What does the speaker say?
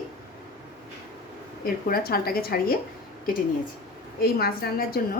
এর পোড়া ছালটাকে ছাড়িয়ে কেটে নিয়েছি। এই মাছ রান্নার জন্য।